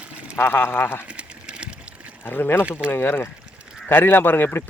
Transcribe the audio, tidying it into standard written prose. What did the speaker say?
ஆஹா ஆஹா, அருமையான சூப்புங்க. இங்கே பாருங்க, கறிலாம் பாருங்கள் எப்படி.